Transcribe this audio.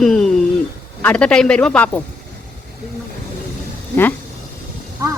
അടുത്ത ടൈം വരുമ്പോൾ പാപ്പോ. ഏ?